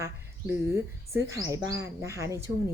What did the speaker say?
หรือซื้อขายบ้านนะคะในช่วงนี้